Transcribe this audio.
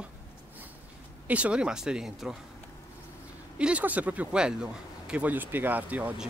e sono rimaste dentro. Il discorso è proprio quello che voglio spiegarti oggi.